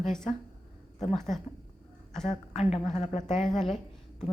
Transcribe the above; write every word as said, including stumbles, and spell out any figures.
घ्यायचा. तर मस्त असा अंडा मसाला आपला तयार झाला आहे. तुम्ही.